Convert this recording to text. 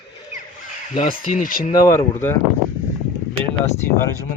Lastiğin içinde var burada. Benim lastiği aracımın.